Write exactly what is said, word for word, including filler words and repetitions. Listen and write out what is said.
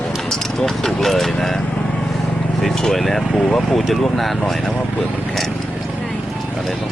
นี่ลวกสุกเลยนะ สวยๆเลยนะปูว่าปูจะลวกนานหน่อยนะเพราะเปลือกมันแข็ง ใช่ ก็เลยต้อง